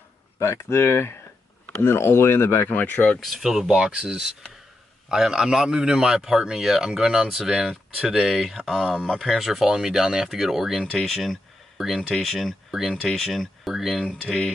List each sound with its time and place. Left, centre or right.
0.4 s speech: left
2.7 s speech: left
3.2 s speech: centre
10.9 s speech: centre
13.0 s speech: centre